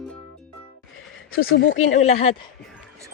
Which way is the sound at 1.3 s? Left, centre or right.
Left.